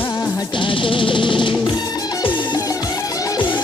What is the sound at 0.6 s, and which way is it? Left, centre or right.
Music, left.